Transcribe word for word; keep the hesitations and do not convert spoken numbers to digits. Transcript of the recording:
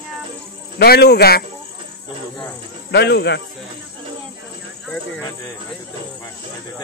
Dois lugar. Dois lugar.